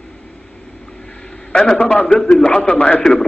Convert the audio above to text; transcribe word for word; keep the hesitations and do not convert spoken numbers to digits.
أنا طبعا ضد اللي حصل مع ياسر.